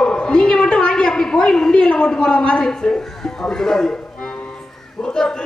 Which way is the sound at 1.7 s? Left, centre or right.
Left.